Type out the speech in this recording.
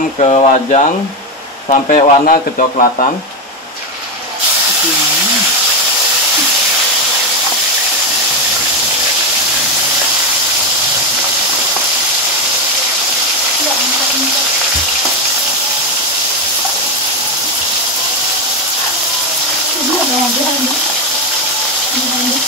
Ke wajan sampai warna kecoklatan.